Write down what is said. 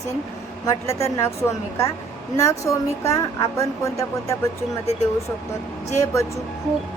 म्हटलं तर nux vomica. Nux vomica आपण कोणत्या कोणत्या बच्चूंमध्ये देऊ शकतो? जे बच्चू खूप